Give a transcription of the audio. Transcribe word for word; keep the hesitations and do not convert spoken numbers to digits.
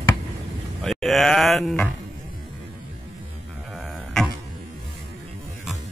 Ayan.